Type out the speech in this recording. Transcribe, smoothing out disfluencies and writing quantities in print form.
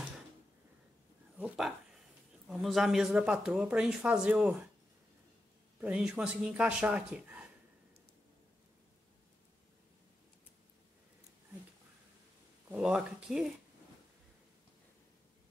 Opa! Vamos usar a mesa da patroa pra gente fazer o... pra gente conseguir encaixar aqui. Aqui. Coloca aqui.